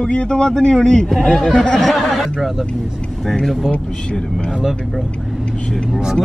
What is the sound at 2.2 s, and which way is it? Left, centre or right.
Speech, centre.